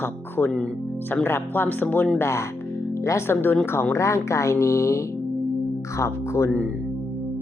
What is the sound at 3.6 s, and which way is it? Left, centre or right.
Speech, left.